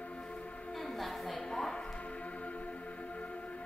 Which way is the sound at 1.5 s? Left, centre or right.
Centre.